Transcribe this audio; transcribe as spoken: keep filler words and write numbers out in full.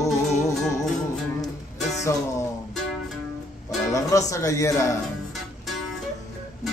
Eso, para la raza gallera.